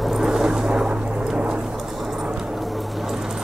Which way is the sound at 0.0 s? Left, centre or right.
Centre.